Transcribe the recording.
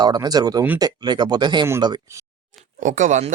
రావడమే జరుగుతుంది. ఉంటే, లేకపోతే ఏముండదు. ఒక 100.